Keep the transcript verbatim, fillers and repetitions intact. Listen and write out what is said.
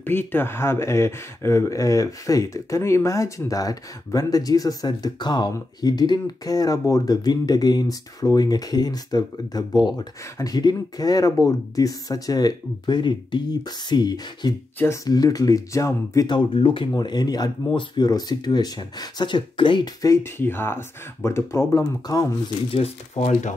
Peter have a, a, a faith. Can you imagine that when the Jesus said come, he didn't care about the wind against flowing against the, the boat, and he didn't care about this such a very deep sea. He just literally jumped without looking on any atmosphere or situation. Such a great faith he has. But the problem comes, he just fall down.